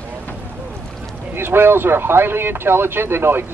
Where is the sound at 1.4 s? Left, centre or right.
Right.